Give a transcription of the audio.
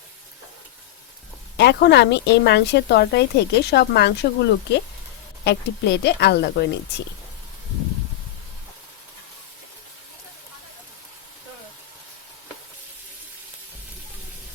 এখন আমি এই মাংসের তরকারি থেকে সব মাংসগুলোকে একটি প্লেটে আলাদা করে নিচ্ছি।